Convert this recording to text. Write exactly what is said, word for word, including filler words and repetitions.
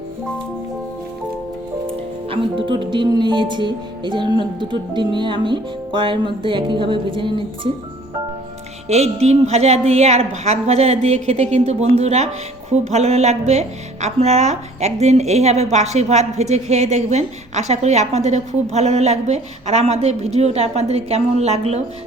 আমি দুটো ডিম নিয়েছি, এই জন্য দুটো ডিমে আমি কড়াইয়ের মধ্যে একইভাবে ভেজে নিচ্ছি। এই ডিম ভাজা দিয়ে আর ভাত ভাজা দিয়ে খেতে কিন্তু বন্ধুরা খুব ভালো লাগবে। আপনারা একদিন এইভাবে বাসি ভাত ভেজে খেয়ে দেখবেন, আশা করি আপনাদেরও খুব ভালো লাগবে। আর আমাদের ভিডিওটা আপনাদের কেমন লাগলো?